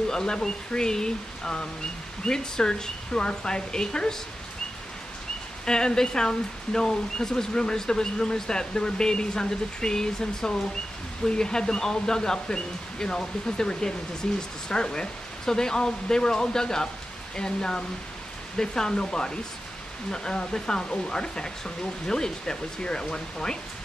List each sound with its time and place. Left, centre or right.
0.1 s speech: centre
5.7 s speech: centre